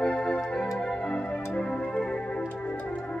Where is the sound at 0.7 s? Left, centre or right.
Centre.